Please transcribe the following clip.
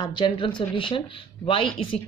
Our general solution y is equal